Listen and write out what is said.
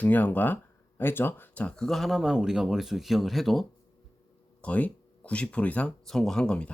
중요한 거야. 알겠죠? 자, 그거 하나만 우리가 머릿속에 기억을 해도 거의 90% 이상 성공한 겁니다.